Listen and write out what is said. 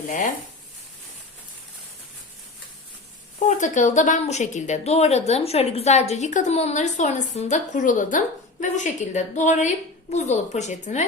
Portakalı da ben bu şekilde doğradım. Şöyle güzelce yıkadım onları, sonrasında kuruladım. Ve bu şekilde doğrayıp buzdolabı poşetime